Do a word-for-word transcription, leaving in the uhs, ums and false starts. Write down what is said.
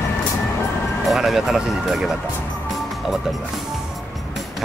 お花見を楽しんでいただければと思っております。